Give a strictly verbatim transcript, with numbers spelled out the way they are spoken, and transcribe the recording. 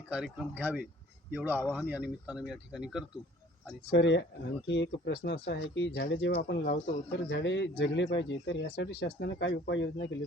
कार्यक्रम घ्यावे एवढं आवाहन या निमित्तानं मी या ठिकाणी करतो. आणि सर, या- आणखी एक प्रश्न असा आहे की झाडे जेव्हा आपण लावतो तर झाडे जगले पाहिजे, तर यासाठी शासनाने काय उपाययोजना केली?